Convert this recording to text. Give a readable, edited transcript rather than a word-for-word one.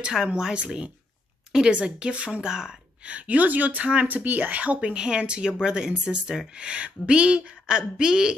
Time wisely. It is a gift from God. Use your time to be a helping hand to your brother and sister. Be